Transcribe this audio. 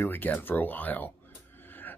Do again for a while.